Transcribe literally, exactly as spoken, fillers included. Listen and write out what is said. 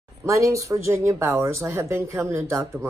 My name's Virginia Bowers. I have been coming to Doctor